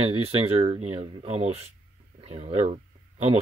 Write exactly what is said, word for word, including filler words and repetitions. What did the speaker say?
And these things are, you know, almost, you know, they're almost